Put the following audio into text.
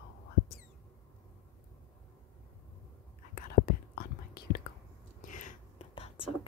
Whoops. I got a bit on my cuticle, but that's okay.